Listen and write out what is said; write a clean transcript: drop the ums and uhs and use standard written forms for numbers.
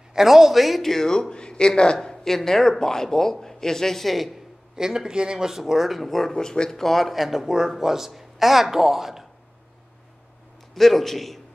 And all they do in their Bible is they say, in the beginning was the Word, and the Word was with God, and the Word was a God. Little g.